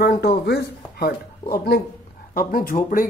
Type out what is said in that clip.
Front of his hut, अपने झोपड़े।